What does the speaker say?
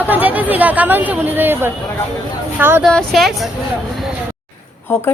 এখন যেতেছি গা কামান চমুনি এবার খাওয়া দাওয়া শেষ। হকার।